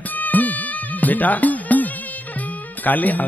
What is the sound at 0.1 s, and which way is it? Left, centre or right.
Music, left.